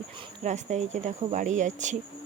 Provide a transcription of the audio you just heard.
রাস্তায় এই যে দেখো বাড়ি যাচ্ছি।